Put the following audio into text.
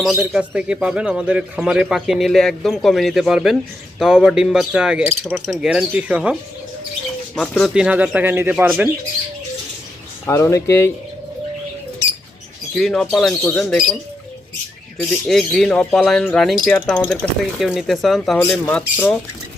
আমাদের কাছ থেকে পাবেন। আমাদের খামারে পাখি নিলে একদম কমে নিতে পারবেন, তাও আবার ডিম বাচ্চা 100% গ্যারান্টি সহ মাত্র 3000 টাকায় নিতে পারবেন। আর অনেকেই গ্রিন অপালাইন খোঁজেন, দেখুন যদি এই green opaline running পেয়ারটা আমাদের কাছ থেকে কেউ নিতে চান তাহলে মাত্র